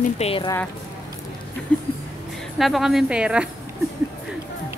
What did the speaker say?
Kaming pera. Wala pa kaming pera.